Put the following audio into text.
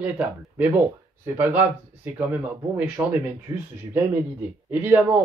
Regrettable. Mais bon, c'est pas grave, c'est quand même un bon méchant Dementus, j'ai bien aimé l'idée. Évidemment,